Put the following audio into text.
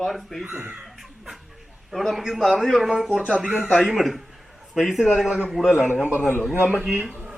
ഒരുപാട് സ്പേസ് ഉണ്ട്. അതുകൊണ്ട് നമുക്ക് ഇത് നിറഞ്ഞു വരണമെങ്കിൽ കുറച്ചധികം ടൈം എടുക്കും. സ്പേസ് കാര്യങ്ങളൊക്കെ കൂടുതലാണ്, ഞാൻ പറഞ്ഞല്ലോ. ഇനി നമുക്ക് ഈ